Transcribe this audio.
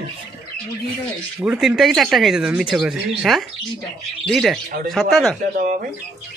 ଗୁଡୁ ତିନିଟା କି ଚାରିଟା ଖାଇଛ ତମେ? ମିଛ କହୁଛ। ହଁ, ଦିଟା। ସତ ତ?